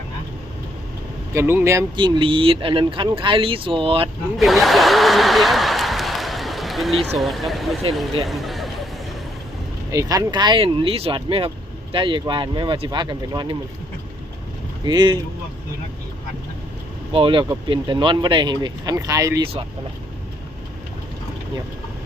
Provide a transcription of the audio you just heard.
นะ กับโรงแรมจิ้งหรีด อันนั้นคันคายรีสอร์ทมันเป็นรีสอร์ทไม่ใช่โรงแรม เป็นรีสอร์ทครับไม่ใช่โรงแรม ไอ้คันคายรีสอร์ทไหมครับจ้าเอกวานไหมว่าสิพากันไปนอนนี่มัน เฮ้ย ไม่รู้ว่าคืนละกี่พันนะ บอกแล้วก็เป็นแต่นอนไม่ได้เห็นไหมคันคายรีสอร์ทกันนะ เนี่ย